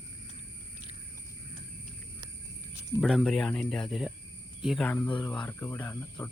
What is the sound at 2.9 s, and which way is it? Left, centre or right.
Speech, centre.